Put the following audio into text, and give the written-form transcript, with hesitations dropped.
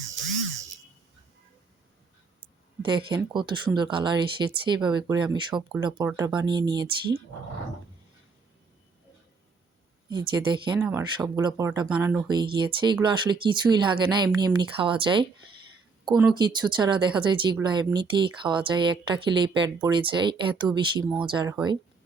দেখেন কত সুন্দর কালার এসেছে। এভাবে করে আমি সবগুলো পরোটা বানিয়ে নিয়েছি। এই যে দেখেন আমার সবগুলো পরোটা বানানো হয়ে গিয়েছে। এগুলো আসলে কিছুই লাগে না, এমনি এমনি খাওয়া যায়, কোনো কিছু ছাড়া দেখা যায় যেগুলো এমনিতেই খাওয়া যায়, একটা খেলেই পেট ভরে যায়, এত বেশি মজার হয়।